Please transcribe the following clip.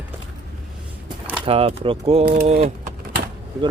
다 불었고.